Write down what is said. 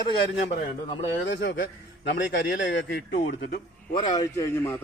വേറൊരു കാര്യം ഞാൻ പറയാനുണ്ട്. നമ്മൾ ഏകദേശമൊക്കെ നമ്മൾ ഈ കരിയിലൊക്കെ ഇട്ട് കൊടുത്തിട്ടും ഒരാഴ്ച കഴിഞ്ഞ് മാത്രം.